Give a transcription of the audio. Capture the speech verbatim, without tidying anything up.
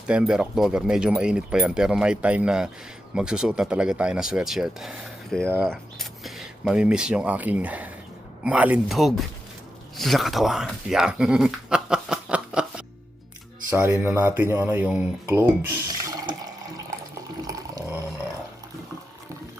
September, October, medyo mainit pa yan. Pero may time na magsusuot na talaga tayo ng sweatshirt. Kaya mamimiss yung aking malindog sa katawan. Yan. Salin na natin yung ano, yung cloves. Oh.